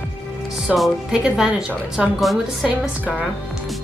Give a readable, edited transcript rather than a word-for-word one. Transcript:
So take advantage of it. So I'm going with the same mascara.